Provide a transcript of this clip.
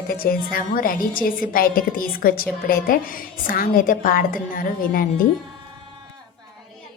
అయితే చేసాము. రెడీ చేసి బయటకు తీసుకొచ్చేప్పుడైతే సాంగ్ అయితే పాడుతున్నారు, వినండి.